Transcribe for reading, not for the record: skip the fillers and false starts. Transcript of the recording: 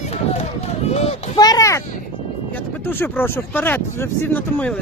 Вперед! Я тебе дуже прошу, вперед, вже всі натомились.